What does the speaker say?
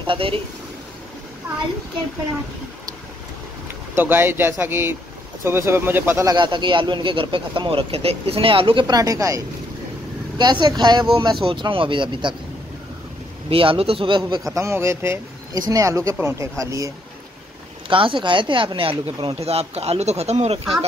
बता दे रही आलू के पराठे। तो गाइस जैसा कि सुबह सुबह मुझे पता लगा था कि आलू इनके घर पे ख़त्म हो रखे थे, इसने आलू के पराठे खाए। कैसे खाए वो मैं सोच रहा हूँ अभी तक भी। आलू तो सुबह सुबह ख़त्म हो गए थे, इसने आलू के पराठे खा लिए। कहाँ से खाए थे आपने आलू के पराठे? तो आपका आलू तो ख़त्म हो रखे हैं।